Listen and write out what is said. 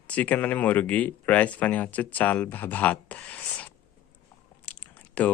Chicken মানে মুরগি, rice মানে হচ্ছে চাল বা ভাত। তো।